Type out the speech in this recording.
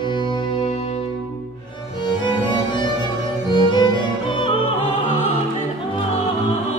Amen.